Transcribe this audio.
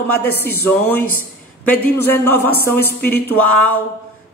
Tomar decisões. Pedimos renovação espiritual.